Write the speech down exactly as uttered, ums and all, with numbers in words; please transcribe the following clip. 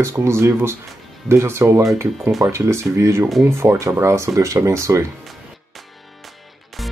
Exclusivos. Deixa seu like, compartilha esse vídeo. Um forte abraço, Deus te abençoe.